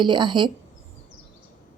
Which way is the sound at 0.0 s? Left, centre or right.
Centre.